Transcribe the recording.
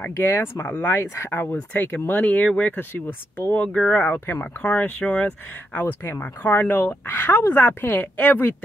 My gas, my lights. I was taking money everywhere because she was spoiled girl. I was paying my car insurance. I was paying my car note. How was I paying everything?